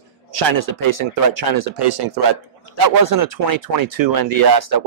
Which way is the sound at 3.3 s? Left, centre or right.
Right.